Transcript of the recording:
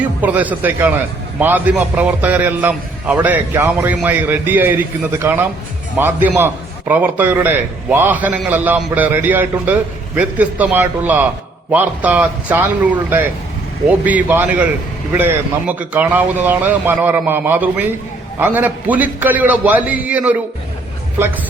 പ്രദേശത്തേക്കാണ് മാധ്യമ പ്രവർത്തകരെല്ലാം അവിടെ ക്യാമറയുമായി റെഡിയായിരിക്കുന്നത് കാണാം. മാധ്യമ പ്രവർത്തകരുടെ വാഹനങ്ങളെല്ലാം ഇവിടെ റെഡിയായിട്ടുണ്ട്. വ്യത്യസ്തമായിട്ടുള്ള വാർത്താ ചാനലുകളുടെ OB വാനുകൾ ഇവിടെ നമുക്ക് കാണാവുന്നതാണ്. മനോരമ, മാതൃഭൂമി. അങ്ങനെ പുലിക്കളിയുടെ വലിയൊരു ഫ്ലെക്സ്.